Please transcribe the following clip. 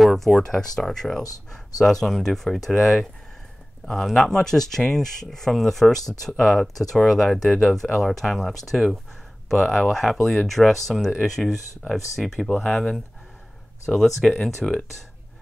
Vortex star trails. So that's what I'm gonna do for you today. Not much has changed from the first tutorial that I did of LRTimelapse 2, but I will happily address some of the issues I see people having. So let's get into it.